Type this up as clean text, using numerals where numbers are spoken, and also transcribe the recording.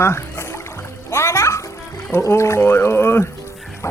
มา อย่านะ โอ้โอ้โอ้โอ้โอ้